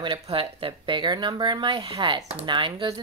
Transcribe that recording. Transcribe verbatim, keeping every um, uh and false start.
I'm gonna put the bigger number in my head. nine goes in.